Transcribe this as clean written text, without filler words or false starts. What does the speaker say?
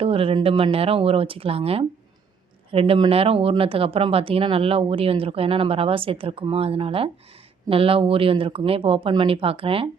ஒரு 2 மணி நேரம் ஊற வச்சுக்கலாங்க. 2 மணி நேரம் ஊறினதுக்கப்புறம் பார்த்திங்கன்னா நல்லா ஊறி வந்திருக்கும். ஏன்னா நம்ம ரவா சேர்த்துருக்கோமா, அதனால் நல்லா ஊறி வந்திருக்குங்க. இப்போ ஓப்பன் பண்ணி பார்க்குறேன்.